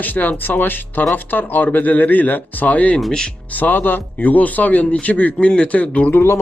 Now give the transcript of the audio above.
Başlayan savaş taraftar arbedeleriyle sahaya inmiş, sahada Yugoslavya'nın iki büyük milleti durdurulamaz.